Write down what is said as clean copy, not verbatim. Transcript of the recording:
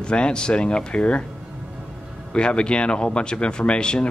Advanced setting up here. We have again a whole bunch of information.